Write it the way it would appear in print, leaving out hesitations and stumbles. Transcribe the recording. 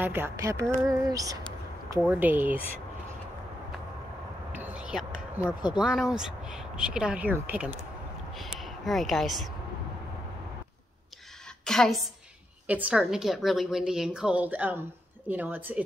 I've got peppers, 4 days. Yep, more poblanos. Should get out here and pick them. All right, guys. Guys, it's starting to get really windy and cold. You know, it's